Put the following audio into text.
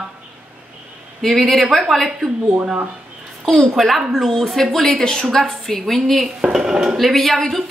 Devi vedere poi qual è più buona. Comunque la blu, se volete, sugar free, quindi le pigliavi tutte.